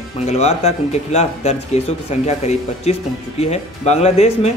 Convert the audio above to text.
मंगलवार तक उनके खिलाफ दर्ज केसों की संख्या करीब 25 पहुंच चुकी है। बांग्लादेश में